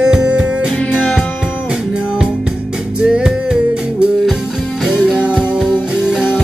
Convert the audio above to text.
No, no, dirty word. Hello, hello.